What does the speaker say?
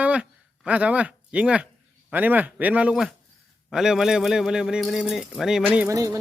มา มา สาวมา ยิงมา มานี่มา เบนมาลูกมา มาเร็ว มาเร็ว มาเร็ว มาเร็ว มานี่ มานี่ มานี่ มานี่ มานี่ มานี่